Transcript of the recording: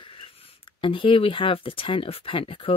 And here we have the Ten of Pentacles.